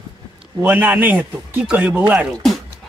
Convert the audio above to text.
ओना नहीं हेतौ की कहियो बौआ रो।